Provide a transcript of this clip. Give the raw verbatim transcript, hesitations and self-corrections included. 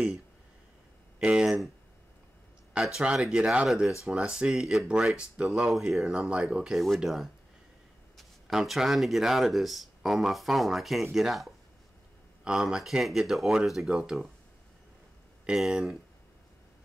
And I try to get out of this when I see it breaks the low here, and I'm like, okay, we're done. I'm trying to get out of this on my phone. I can't get out. Um, I can't get the orders to go through. And